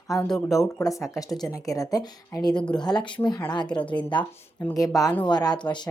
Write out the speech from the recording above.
ಆ ಒಂದು ಡೌಟ್ ಕೂಡ ಸಾಕಷ್ಟು ಜನಕ್ಕೆ ಇರುತ್ತೆ. ಆ್ಯಂಡ್ ಇದು ಗೃಹಲಕ್ಷ್ಮಿ ಹಣ ಆಗಿರೋದ್ರಿಂದ ನಮಗೆ ಭಾನುವಾರ ಅಥವಾ.